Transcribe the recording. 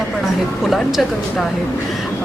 पण आहेत, फुलांच्या कविता आहेत.